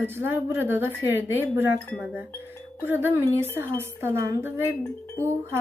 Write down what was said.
Acılar burada da Feride'yi bırakmadı. Burada Münise hastalandı ve bu